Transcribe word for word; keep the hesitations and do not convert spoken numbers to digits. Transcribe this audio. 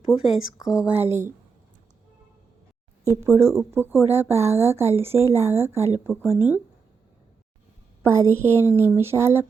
ఉప్పు వేసుకోవాలి. ఇప్పుడు ఉప్పు కూడా బాగా కలిసేలాగా కలుపుకొని పదిహేను నిమిషాల.